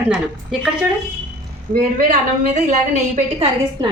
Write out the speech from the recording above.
ఇక్కడ చూడు, వేడి వేడి అన్నం మీద ఇలాగ నెయ్యి పెట్టి కరిగిస్తున్నాను.